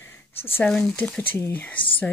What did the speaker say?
Serendipity. So.